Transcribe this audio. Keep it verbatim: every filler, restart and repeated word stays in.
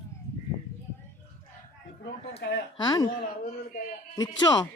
ఆ? నిత్యం.